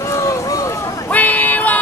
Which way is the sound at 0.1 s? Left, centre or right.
Left.